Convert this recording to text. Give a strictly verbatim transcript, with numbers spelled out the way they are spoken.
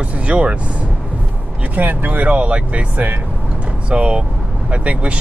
Is yours. You can't do it all, like they say. So I think we